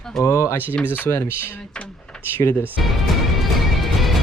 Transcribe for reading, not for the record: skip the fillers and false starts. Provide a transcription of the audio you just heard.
Oo, Ayşe'cim bize su vermiş. Evet canım. Teşekkür ederiz.